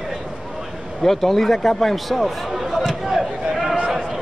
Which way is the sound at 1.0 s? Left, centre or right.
Centre.